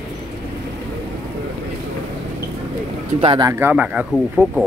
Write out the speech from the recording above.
Chúng ta đang có mặt ở khu phố cổ.